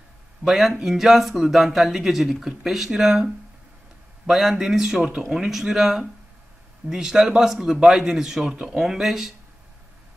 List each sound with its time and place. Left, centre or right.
0.5 s speech: centre